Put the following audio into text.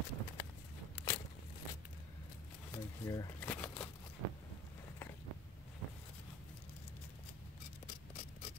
Right here.